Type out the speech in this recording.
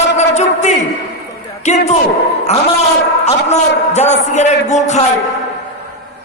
আপনার যুক্তি। কিন্তু আমার আপনার যারা সিগারেট গুল খায়।